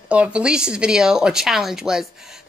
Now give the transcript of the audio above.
Or Phylesha's video or challenge was